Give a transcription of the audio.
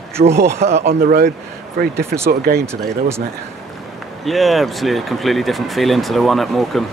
Draw on the road. Very different sort of game today, though, wasn't it? Yeah, absolutely, a completely different feeling to the one at Morecombe.